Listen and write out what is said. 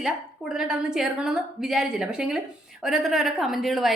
കൂടുതലായിട്ട് അതൊന്നും ചേർക്കണമെന്ന് വിചാരിച്ചില്ല. പക്ഷേങ്കിൽ ഓരോരുത്തരുടെ ഓരോ കമൻറ്റുകൾ.